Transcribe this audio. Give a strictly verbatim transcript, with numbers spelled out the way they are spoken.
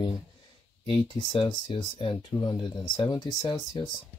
eighty Celsius and two hundred seventy Celsius.